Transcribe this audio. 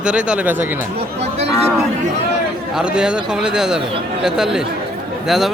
ভিতরেই তাহলে বেচা কিনা। আরো 2000 কমলে দেওয়া যাবে। 43 দেওয়া যাবে।